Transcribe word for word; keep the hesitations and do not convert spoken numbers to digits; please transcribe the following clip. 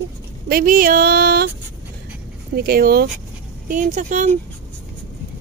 Baby, oh. Hindi kayo. Tingin sa cam.